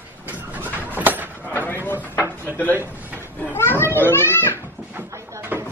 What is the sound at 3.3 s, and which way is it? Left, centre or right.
A child's voice, left.